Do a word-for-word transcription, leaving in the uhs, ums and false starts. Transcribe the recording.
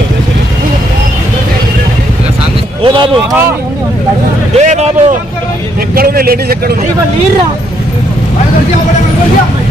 ఓ బాబు, ఏ బాబు, ఎక్కడున్నాయి లేడీస్? ఎక్కడున్నాయి?